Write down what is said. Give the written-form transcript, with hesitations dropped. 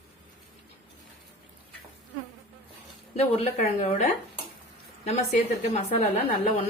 இந்த உருளைக்கிழங்கோட நம்ம சேர்த்துருக்க மசாலாலாம் நல்லா ஒன்றா.